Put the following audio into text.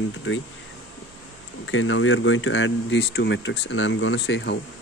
Okay, now we are going to add these two metrics, and I'm going to say how.